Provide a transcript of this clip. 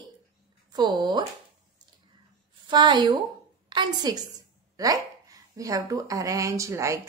4, 5 and 6, right? We have to arrange like